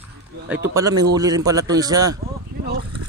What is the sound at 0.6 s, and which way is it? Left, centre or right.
A man's voice, centre.